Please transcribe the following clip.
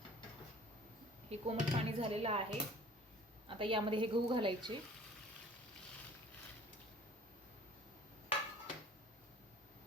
हे कोमट पाणी झालेलं आहे. आता यामध्ये हे गहू घालायचे.